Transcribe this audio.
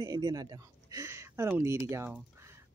And then I don't. I don't need it, y'all.